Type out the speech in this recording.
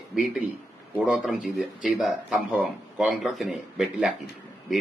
വീട്ടിൽ കൂടോത്രം ചെയ്ത സംഭവം കോൺഗ്രസിനെ വെട്ടിലാക്കിയിരിക്കുന്നു.